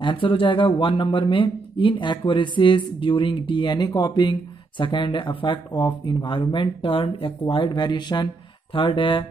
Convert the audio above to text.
Answer हो जाएगा 1 number में inaccuracies during DNA copying, second effect of environment term acquired variation, third है।